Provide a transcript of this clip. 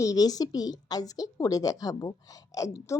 এই রেসিপি আজকে করে দেখাবো। একদম।